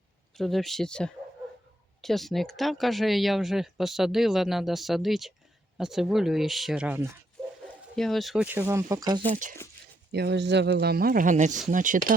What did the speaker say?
Продавщиця часник. Та, каже, я вже посадила, треба садити, а цибулю ще рано. Я ось хочу вам показати. Я ось завела марганець, начитала.